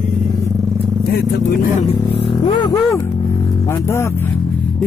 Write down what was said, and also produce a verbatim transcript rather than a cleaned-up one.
Eh, tebunan. Wuhu. Mantap.